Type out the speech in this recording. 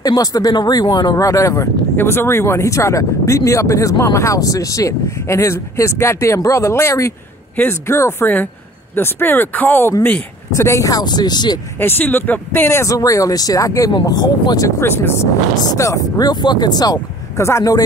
It must have been a rerun or whatever. It was a rerun. He tried to beat me up in his mama house and shit. And his goddamn brother, Larry, his girlfriend, the spirit called me to their house and shit. And she looked up thin as a rail and shit. I gave him a whole bunch of Christmas stuff. Real fucking talk. Because I know they